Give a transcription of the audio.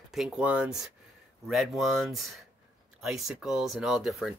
Pink ones, red ones, icicles, and all different.